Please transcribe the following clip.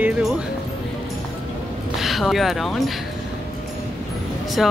లేదు around. So.